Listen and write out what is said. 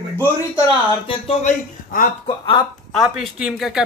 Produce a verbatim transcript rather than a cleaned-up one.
बुरी तरह हारते। तो भाई आपको आप आप इस टीम के।